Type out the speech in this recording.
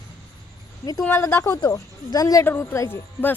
मी तुम्हाला दाखवतो जनरेटर उतरायचे बस.